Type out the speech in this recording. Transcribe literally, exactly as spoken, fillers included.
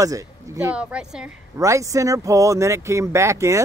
Was it? The right center. Right center pole, and then it came back in.